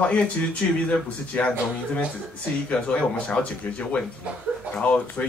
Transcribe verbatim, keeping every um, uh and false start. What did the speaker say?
因为其实 G 零 V 这边不是接案中心，这边只是一个说，哎，我们想要解决一些问题，然后所以。